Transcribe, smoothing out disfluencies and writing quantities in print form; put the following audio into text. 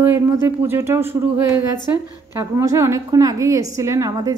তো এর মধ্যে পুজোটাও শুরু হয়ে গেছে। ঠাকুরমশাই অনেকক্ষণ আগেই এসেছিলেন, আমাদের।